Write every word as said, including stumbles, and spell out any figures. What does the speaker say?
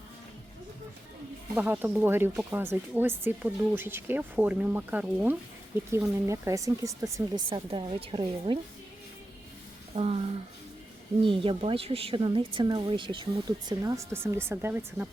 Багато блогерів показують ось ці подушечки в формі макарон, які вони м'якесенькі, сто сімдесят дев'ять гривень. А, ні, я бачу, що на них ціна вища. Чому тут ціна сто сімдесят дев'ять, це на